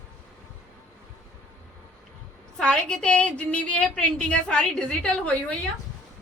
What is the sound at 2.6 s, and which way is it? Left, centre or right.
A woman's voice, centre.